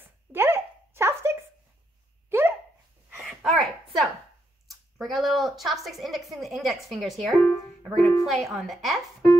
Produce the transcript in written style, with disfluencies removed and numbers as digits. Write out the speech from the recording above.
Get it? Chopsticks? Get it? All right, so bring our little chopsticks index fingers here, and we're gonna play on the F,